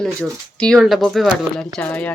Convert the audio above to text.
ತೀಯೊಲ್ಡ ಬೊಬ್ಬೆ ಪಾಡುವಲ್ಲ ಅಂಚ.